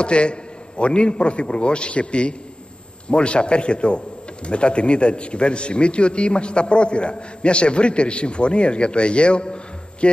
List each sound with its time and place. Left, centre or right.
0.0 s a man's voice: left